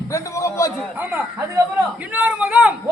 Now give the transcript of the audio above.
ரெண்டு முகம் போச்சு. ஆமா. அதுக்கப்புறம் இன்னொரு முகம்.